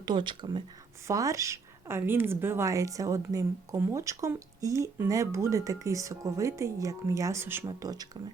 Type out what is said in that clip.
Точками. Фарш, він збивається одним комочком і не буде такий соковитий, як м'ясо шматочками.